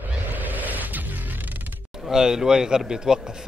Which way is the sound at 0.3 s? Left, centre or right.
Right.